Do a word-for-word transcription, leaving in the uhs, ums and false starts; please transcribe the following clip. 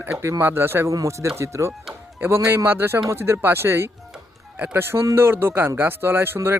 একটি মাদ্রাসা এবং মসজিদের চিত্র এবং এই মাদ্রাসা মসজিদের পাশেই একটা সুন্দর দোকান, গাছতলায় সুন্দর।